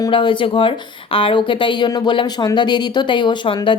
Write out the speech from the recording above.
নোংরা হয়েছে ঘর। আর ওকে তাই জন্য বললাম সন্ধ্যা দিয়ে দিত, তাই ও সন্ধ্যা।